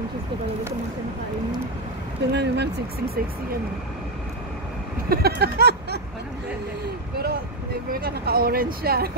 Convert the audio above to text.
Conscious ka talaga sa mga kinakain mo. Tingnan naman, sexy-sexy ano. Parang pwede. Pero never ka naka-orange siya.